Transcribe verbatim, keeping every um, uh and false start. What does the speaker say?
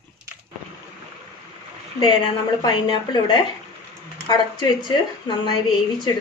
ദേന നമ്മൾ പൈനാപ്പിൾ ഇവിടെ അടച്ചു വെച്ച് നന്നായി വേവിച്ചെടുത്തു.